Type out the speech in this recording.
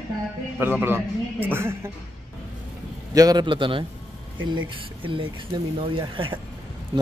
Perdón, perdón. Ya agarré plátano, ¿eh? El ex de mi novia.